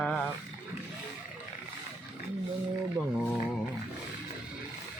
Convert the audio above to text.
Ang bango-bango.